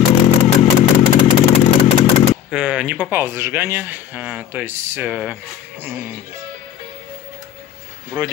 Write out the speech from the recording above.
Не попал в зажигание, то есть вроде.